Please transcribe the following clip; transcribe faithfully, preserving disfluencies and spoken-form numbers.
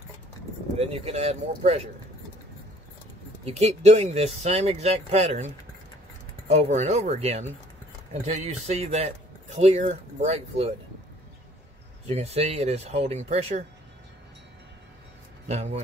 And then you can add more pressure. You keep doing this same exact pattern over and over again until you see that clear brake fluid. As you can see, it is holding pressure. Now I'm going